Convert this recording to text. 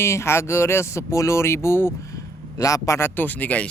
Harga dia 10,800 ni guys.